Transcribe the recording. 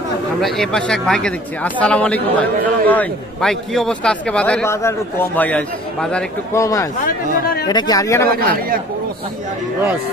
আমরা এ পাশে এক ভাইকে দেখছি। আসসালামু আলাইকুম ভাই। ভাই, কি অবস্থা আজকে বাজারে? বাজার একটু কম ভাই আজ। বাজার একটু কম আজ। এটা কি আরিয়ানা বকনা? ক্রস।